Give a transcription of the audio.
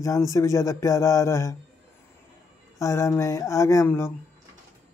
जान से भी ज़्यादा प्यारा आरा है। आरा में आ गए हम लोग।